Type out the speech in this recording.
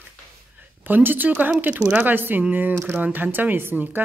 번지줄과 함께 돌아갈 수 있는 그런 단점이 있으니까.